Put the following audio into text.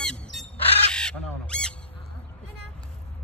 Luna.